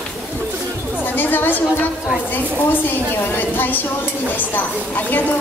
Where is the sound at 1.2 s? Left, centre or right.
Left.